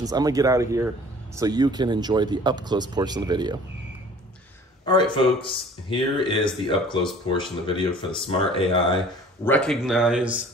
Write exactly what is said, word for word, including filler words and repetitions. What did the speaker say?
I'm gonna get out of here so you can enjoy the up-close portion of the video. All right, folks, here is the up-close portion of the video for the Smart A I. Recognize.